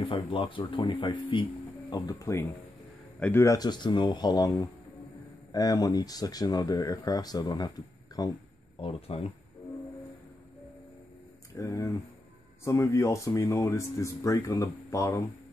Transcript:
25 blocks or 25 feet of the plane. I do that just to know how long I am on each section of the aircraft, so I don't have to count all the time. And some of you also may notice this break on the bottom.